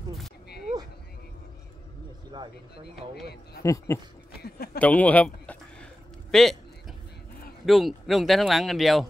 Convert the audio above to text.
เนี่ยขี้ลายกันไปเขาเว้ย ตรงบ่ครับ เป๊ะ ดุ้งแต่ข้างหลังอันเดียว